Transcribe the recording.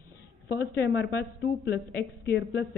First है हमारे पास 2 plus x square plus.